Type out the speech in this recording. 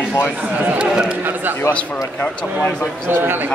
Point. You asked for a Carrot Top blind bag because that's what you